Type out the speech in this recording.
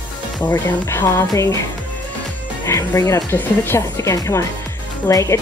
Lower down, pausing. And bring it up just to the chest again. Come on. Leg.